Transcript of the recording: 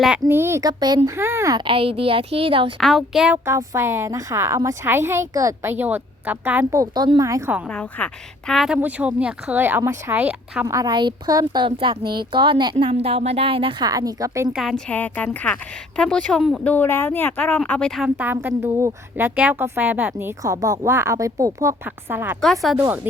และนี่ก็เป็น 5 ไอเดียที่เราเอาแก้วกาแฟนะคะ เอามาใช้ให้เกิดประโยชน์กับการปลูกต้นไม้ของเราค่ะ ถ้าท่านผู้ชมเนี่ยเคยเอามาใช้ทำอะไรเพิ่มเติมจากนี้ก็แนะนำเรามาได้นะคะ อันนี้ก็เป็นการแชร์กันค่ะ ท่านผู้ชมดูแล้วเนี่ยก็ลองเอาไปทำตามกันดู และแก้วกาแฟแบบนี้ขอบอกว่าเอาไปปลูกพวกผักสลัดก็สะดวกดี